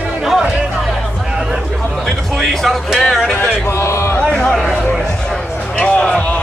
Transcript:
Do the police, I don't care, anything.